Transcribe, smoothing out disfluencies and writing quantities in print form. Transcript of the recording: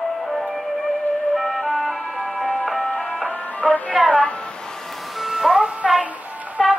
こちらは防災。